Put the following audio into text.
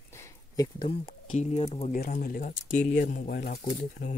एकदम क्लियर वगैरह मिलेगा, क्लियर मोबाइल आपको देखने को।